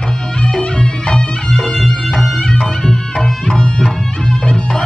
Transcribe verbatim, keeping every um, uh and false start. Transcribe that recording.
(no speech)